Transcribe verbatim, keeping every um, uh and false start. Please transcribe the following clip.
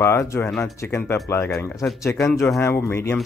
बाद जो है ना चिकन पे अप्लाई करेंगे। अच्छा, चिकन जो है वो मीडियम।